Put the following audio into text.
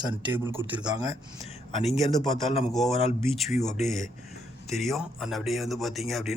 And table கொடுத்துருக்காங்க. And இங்கேருந்து பார்த்தாலும் நமக்கு overall beach view அப்படியே தெரியும். அண்ட் அப்படியே வந்து பார்த்தீங்க அப்படின்னா.